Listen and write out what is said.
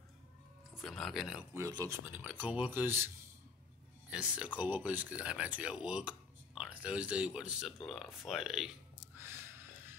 Hopefully I'm not getting any weird looks from any of my coworkers. Yes, they're coworkers, because I'm actually at work on a Thursday, but it's on a Friday.